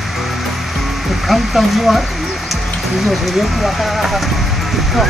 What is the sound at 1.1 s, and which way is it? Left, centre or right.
Speech, centre.